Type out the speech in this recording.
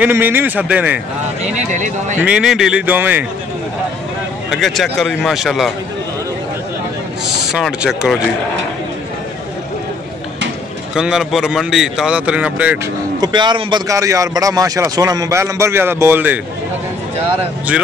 इन्हूं मीनी भी सद्दे ने। मीनी ढीली दोवें। अग्गे चेक करो जी माशाअल्लाह, सांड चेक करो जी। कंगनपुर मंडी ताज़ा तरीन अपडेट। को प्यार मोहब्बत कर यार, बड़ा माशाअल्लाह सोहना। मोबाइल नंबर भी आदा बोल दे। 4।